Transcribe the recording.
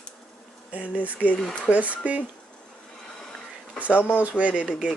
And it's getting crispy. It's almost ready to get